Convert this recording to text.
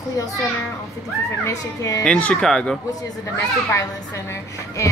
Cleo Center on 55th and Michigan. In Chicago. Which is a domestic violence center.